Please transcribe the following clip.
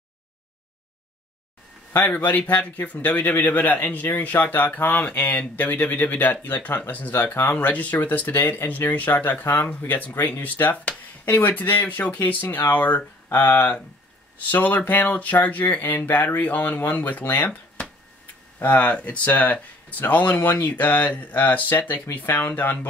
Hi everybody, Patrick here from www.engineeringshock.com and www.electroniclessons.com. Register with us today at engineeringshock.com. We got some great new stuff. Anyway, today I'm showcasing our solar panel, charger, and battery all-in-one with lamp. It's an all-in-one set that can be found on